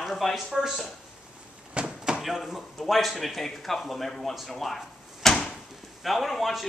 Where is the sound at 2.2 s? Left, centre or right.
Centre.